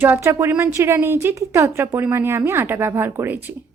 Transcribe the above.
যতটা পরিমাণ চিড়া নিয়েছি ঠিক ততটা পরিমাণে আমি আটা ব্যবহার করেছি।